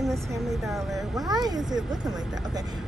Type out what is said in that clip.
In this Family Dollar. Why is it looking like that? Okay.